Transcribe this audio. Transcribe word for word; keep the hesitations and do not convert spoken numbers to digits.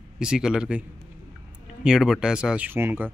इसी कलर का ही। ये दुपट्टा है साथ शिफॉन का।